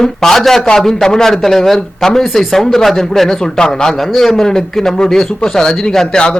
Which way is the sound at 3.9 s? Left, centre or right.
Centre.